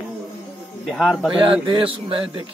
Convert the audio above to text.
बिहार भैया देश में देखिए।